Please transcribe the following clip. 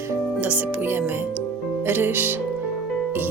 Dosypujemy ryż i